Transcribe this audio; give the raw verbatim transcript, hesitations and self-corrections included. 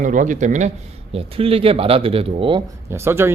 하기 때문에 예, 틀리게 말하더라도 예, 써져.